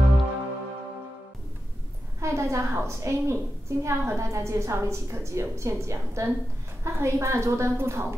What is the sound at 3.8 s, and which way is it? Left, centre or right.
A woman's voice, right.